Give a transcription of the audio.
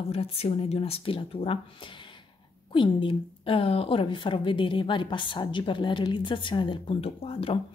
Lavorazione di una sfilatura. Quindi ora vi farò vedere i vari passaggi per la realizzazione del punto quadro.